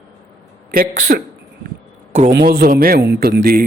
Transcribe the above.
X క్రోమోజోమే ఉంటుంది.